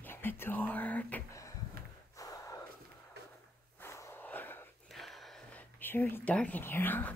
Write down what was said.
In the dark. Sure is dark in here, huh?